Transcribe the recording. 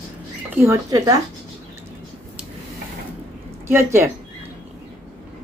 কি হচ্ছে এটা? কি হচ্ছে?